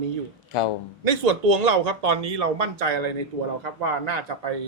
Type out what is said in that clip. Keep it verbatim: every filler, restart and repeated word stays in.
นี้อยู่ ครับผม ในส่วนตัวของเราครับตอนนี้เรามั่นใจอะไรในตัวเราครับว่าน่าจะไป